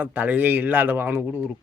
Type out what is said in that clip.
தலையே இல்லாதவனு கூட ஒரு.